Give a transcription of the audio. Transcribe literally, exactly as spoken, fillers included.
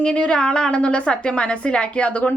ഇങ്ങനെ ഒരാളാണെന്നുള്ള സത്യം മനസ്സിലാക്കി. അതുകൊണ്ട്.